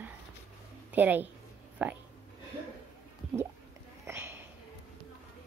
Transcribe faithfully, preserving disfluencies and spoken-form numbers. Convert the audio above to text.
Peraí, vai.